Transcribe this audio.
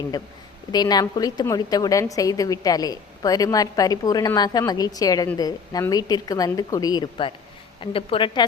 வேண்டும். இதை நாம் குளித்து முடித்தவுடன் செய்துவிட்டாலே பெருமாள் பரிபூரணமாக மகிழ்ச்சி அடைந்து நம் வீட்டிற்கு வந்து குடியிருப்பார். அன்று புரட்டாசி.